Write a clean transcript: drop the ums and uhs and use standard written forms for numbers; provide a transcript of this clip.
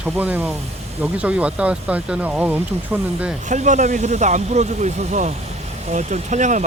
저번에 뭐 여기저기 왔다 갔다 할 때는 엄청 추웠는데 칼바람이 그래도 안 불어주고 있어서 좀 촬영을.